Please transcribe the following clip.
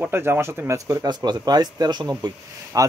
জামার সাথে ম্যাচ করে কাজ করা আছে। প্রাইস 1390। আর